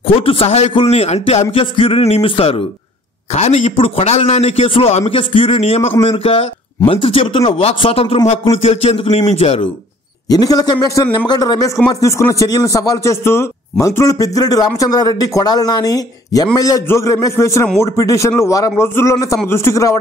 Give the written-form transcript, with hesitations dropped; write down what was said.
Court సహాయకుల్ని అంటే amicus క్యూరీని నియమిస్తారు. కానీ ఇప్పుడు కొడాలి నాని కేసులో అమికస్ క్యూరీ నియామకం వెనుక మంత్రి చెబుతున్న వాక్ స్వాతంత్ర్యం హక్కును తేల్చేందుకు నియమించారు. ఎన్నికల కమిషనర్ నిమ్మగడ్డ రమేష్ కుమార్ తీసుకున్న చర్యలను సవాల్ చేస్తూ మంత్రులు పెద్దిరెడ్డి రామచంద్రారెడ్డి, కొడాలి నాని, ఎమ్మెల్యే జోగి రమేష్ వేసిన 3 పిటిషన్లు వారం రోజుల్లోనే తమ దృష్టికి రావడం.